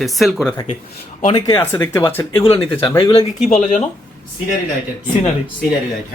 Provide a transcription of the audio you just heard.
Sell করে থাকে। অনেকে আছে দেখতে পাচ্ছেন এগুলো নিতে চান। ভাই, এগুলোকে কি বলে যেন? সিনারি লাইট আর কি। Scenery. Scenery light.